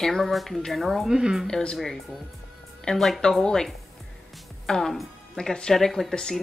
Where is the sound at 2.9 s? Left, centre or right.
Centre.